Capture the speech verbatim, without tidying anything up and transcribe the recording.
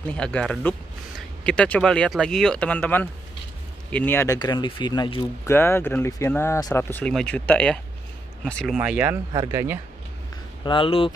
Nih agak redup. Kita coba lihat lagi yuk teman-teman. Ini ada Grand Livina juga, Grand Livina seratus lima juta ya. Masih lumayan harganya. Lalu